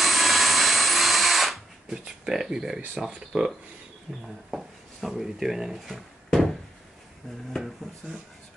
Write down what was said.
It's very, very soft, but it's not really doing anything. What's that?